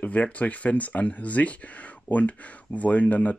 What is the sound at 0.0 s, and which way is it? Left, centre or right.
Speech, left.